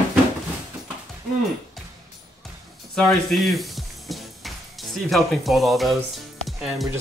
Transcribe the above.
Sorry, Steve. Steve helped me fold all those, and we just